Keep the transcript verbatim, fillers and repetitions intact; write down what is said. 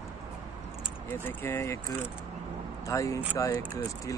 ये देखें, एक ढाई इंच का एक स्टील।